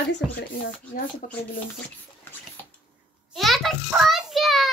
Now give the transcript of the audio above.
आगे से पकड़े, यहाँ से पकड़े बलून को। यहाँ तक पहुंच गया।